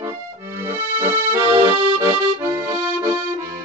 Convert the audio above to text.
(no speech)